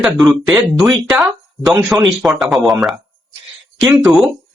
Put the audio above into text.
দূরত্বে দুইটা দংশন স্পট পাবো আমরা। কিন্তু